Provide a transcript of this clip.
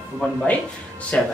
1/7।